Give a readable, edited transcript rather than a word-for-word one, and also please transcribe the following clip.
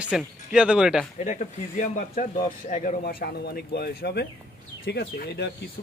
আসছেন কি জাতের গরু এটা? এটা একটা ফ্রিজিয়ান বাচ্চা, 10-11 মাস আনুমানিক বয়স হবে, ঠিক আছে। এটা কিছু।